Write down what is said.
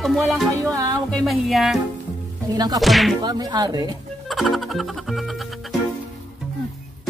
Kumuha lang kayo ha, huwag kayo mahiya. Ang inang kapal ng mukha, may ari.